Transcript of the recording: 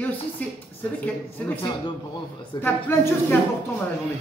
Et aussi, c'est vrai que t'as plein de choses qui sont importantes dans la journée.